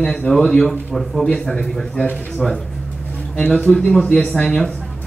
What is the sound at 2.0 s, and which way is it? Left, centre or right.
A man's voice, left.